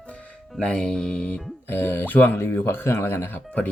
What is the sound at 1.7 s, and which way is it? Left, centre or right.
Speech, left.